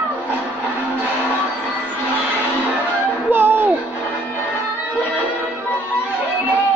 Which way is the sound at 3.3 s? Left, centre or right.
Right.